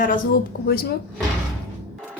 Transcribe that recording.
Зараз губку візьму.